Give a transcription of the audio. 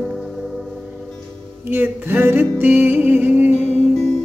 ये धरती।